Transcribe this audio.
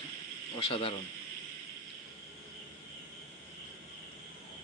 অসাধারণ।